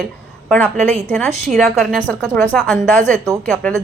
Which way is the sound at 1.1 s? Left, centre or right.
Centre.